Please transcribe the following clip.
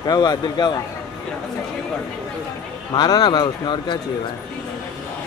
क्या हुआ आदिल, क्या हुआ? मारा ना भाई उसने, और क्या चाहिए भाई?